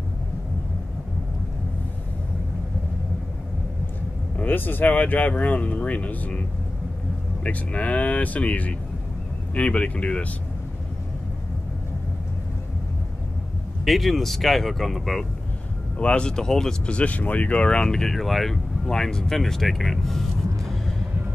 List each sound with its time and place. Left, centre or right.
4.4 s speech: left
7.4 s speech: left
13.8 s speech: centre
16.0 s speech: centre